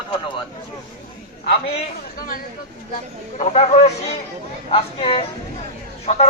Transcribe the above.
ধন্যবাদ। আমি ভোটার হয়েছি আজকে 17।